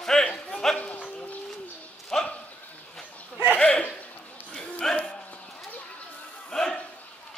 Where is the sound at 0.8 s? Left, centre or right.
Left.